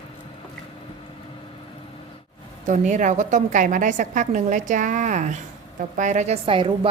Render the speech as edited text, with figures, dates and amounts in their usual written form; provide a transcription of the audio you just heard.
ตอนนี้เราก็ต้มไก่มาได้สักพักหนึ่งแล้วจ้า ต่อไปเราจะใส่รูบ